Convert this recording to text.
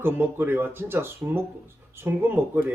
금목걸이와 진짜 순금 목걸이.